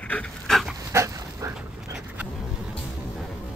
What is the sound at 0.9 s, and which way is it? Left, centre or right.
Dog, right.